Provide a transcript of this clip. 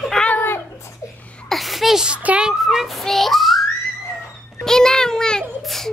I want a fish tank for fish. And I want